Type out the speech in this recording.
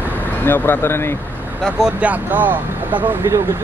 Ini operatornya nih. Takut jatuh. Takut gejul-gejul.